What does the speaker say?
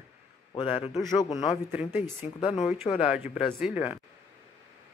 Horário do jogo, 9h35 da noite, horário de Brasília.